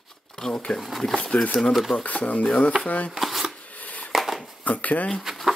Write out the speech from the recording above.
Okay, because there's another box on the other side. Okay.